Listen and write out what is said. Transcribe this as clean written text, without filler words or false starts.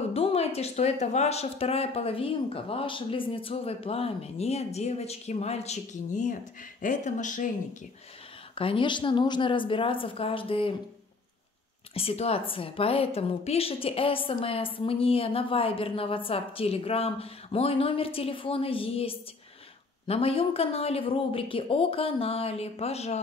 Думаете, что это ваша вторая половинка, ваше близнецовое пламя. Нет, девочки, мальчики, нет. Это мошенники. Конечно, нужно разбираться в каждой ситуации. Поэтому пишите СМС мне на Viber, на WhatsApp, Telegram. Мой номер телефона есть на моем канале в рубрике «О канале», пожалуйста.